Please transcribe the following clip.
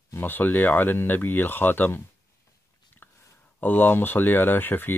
صل على النبي الخاتم. اللهم صل على شفيع.